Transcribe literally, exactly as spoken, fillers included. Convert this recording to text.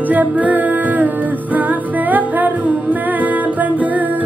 जब सांसें भरूं मैं बंद।